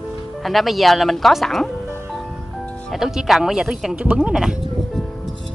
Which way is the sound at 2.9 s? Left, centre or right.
Centre.